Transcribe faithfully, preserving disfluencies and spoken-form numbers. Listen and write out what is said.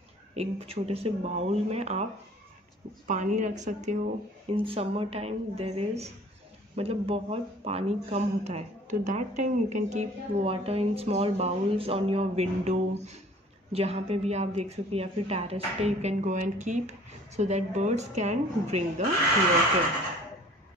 एक छोटे से बाउल में आप पानी रख सकते हो। In summer time there is मतलब बहुत पानी कम होता है, तो that time you can keep water in small bowls on your window, जहाँ पे भी आप देख सकते हो, या फिर टेरेस पे you can go and keep so that birds can drink the water.